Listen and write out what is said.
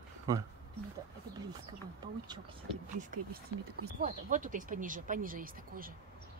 What? Это близко, вон паучок сидит близко, его с ними такой. Вот тут есть пониже, пониже есть такой же.